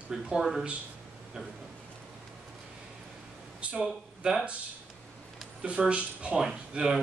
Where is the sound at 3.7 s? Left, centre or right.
Right.